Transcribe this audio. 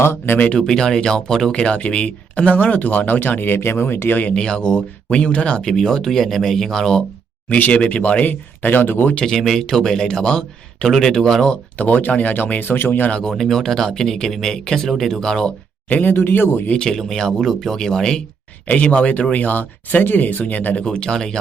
နာမည်တူပေးထားတဲ့အကြောင်းဖော်ထုတ်ခဲ့တာဖြစ်ပြီးအမှန်ကတော့သူဟာနောက်ကျနေတဲ့ပြိုင်ပွဲဝင်တယောက်ရဲ့နေရာကိုဝင်ယူထားတာဖြစ်ပြီးတော့သူ့ရဲ့နာမည်ရင်းကတော့မီရှယ်ပဲဖြစ်ပါတယ်။ဒါကြောင့်သူကိုချက်ချင်းပဲထုတ်ပယ်လိုက်တာပါ။ထုတ်လို့တဲ့သူကတော့သဘောကျနေတာကြောင့်ပဲဆုံးရှုံးရတာကိုနှမျောတတဖြစ်နေခဲ့ပေမဲ့ခက်စလုပ်တဲ့သူကတော့လိမ်လည်သူတယောက်ကိုရွေးချယ်လို့မရဘူးလို့ပြောခဲ့ပါတယ်။အဲဒီမှာပဲသူတို့တွေဟာစမ်းကြည့်တဲ့စူညံတန်တခုကြားလိုက်ရ